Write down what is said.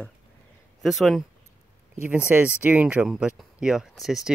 This one, it even says steering drum, but yeah, it says steering.